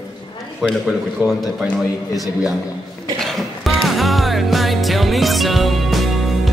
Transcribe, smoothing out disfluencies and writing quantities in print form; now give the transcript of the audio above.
Quello è quello che conta e poi noi eseguiamo. My heart might tell me so.